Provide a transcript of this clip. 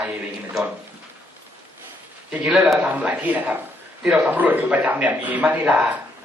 อะไรอย่างนี้เป็นต้น จริงๆแล้วเราทำหลายที่นะครับ ที่เราสำรวจอยู่ประจำเนี่ยมีมะนิลา